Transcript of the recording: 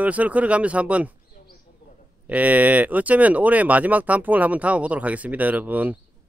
슬슬 걸어가면서 한번 어쩌면 올해 마지막 단풍을 한번 담아보도록 하겠습니다, 여러분.